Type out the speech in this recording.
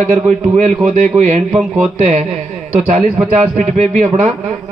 अगर कोई ट्यूबवेल खोदे, कोई हैंडपंप खोदते हैं तो 40-50 फीट पे भी अपना।